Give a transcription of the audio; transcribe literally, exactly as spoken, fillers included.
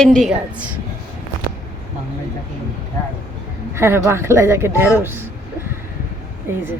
ভেন্ডি গাছ, হ্যাঁ, বাংলায় যাকে ঢেঁড়স। এই যে।